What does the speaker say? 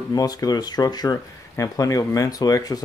muscular structure and plenty of mental exercise.